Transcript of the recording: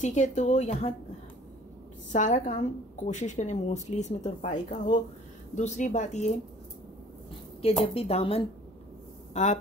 ठीक है, तो यहाँ सारा काम कोशिश करें मोस्टली इसमें तुरपाई का हो। दूसरी बात ये कि जब भी दामन आप